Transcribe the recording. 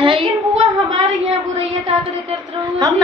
लेकिन बुआ, हमारे यहाँ बुरैया का करे करत रहू? हम।